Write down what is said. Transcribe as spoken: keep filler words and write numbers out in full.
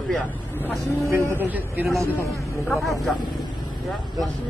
Ya, masih masih remaja, ya, masih.